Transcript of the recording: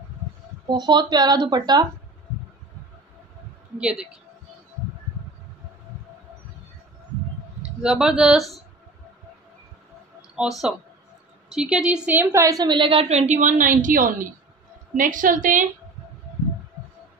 बहुत प्यारा दुपट्टा, ये देखिए, ज़बरदस्त, ऑसम। ठीक है जी, सेम प्राइस में मिलेगा 2190 ओनली। नेक्स्ट चलते हैं।